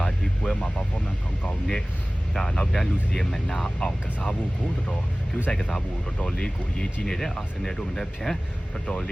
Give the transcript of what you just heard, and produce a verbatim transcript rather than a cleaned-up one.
ဒီပွဲမှာ performance ကောင်းကောင်းနဲ့ဒါနောက်တန်းလူစီရဲ့မနာအောင်ကစားဖို့ကိုတော်တော် view site ကစားဖို့တော်တော်လေးကိုအရေးကြီးနေတယ်အာဆင်နယ်တို့မနက်ဖြန်တော်တော်လေး။